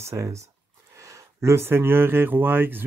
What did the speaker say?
16. Le Seigneur est roi,